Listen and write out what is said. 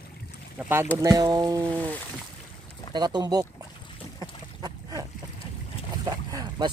Napagod na yung taga-tumbok. Mas